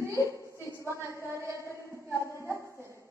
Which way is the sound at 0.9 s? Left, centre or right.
Right.